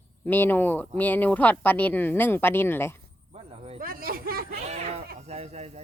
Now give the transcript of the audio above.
เมนูทอดปลานิลนึ่งปลานิลเลย เบิดเหรอเฮ้ย เอาใส่ใส่ใส่